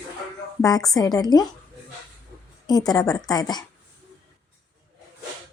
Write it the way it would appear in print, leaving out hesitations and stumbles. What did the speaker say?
Back ಸೈಡಲ್ಲಿ ಈ ಥರ ಬರ್ತಾ ಇದೆ.